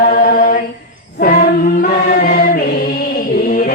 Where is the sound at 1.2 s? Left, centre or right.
Left.